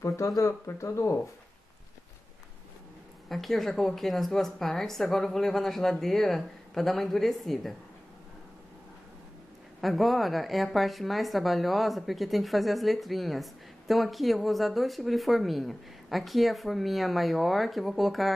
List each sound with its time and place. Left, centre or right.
0.0 s speech: left
3.3 s a woman's voice: centre
9.8 s a woman's voice: centre